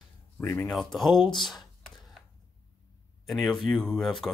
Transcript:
Reaming out the holes. Any of you who have got